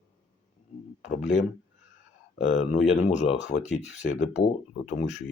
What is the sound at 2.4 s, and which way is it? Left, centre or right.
Speech, left.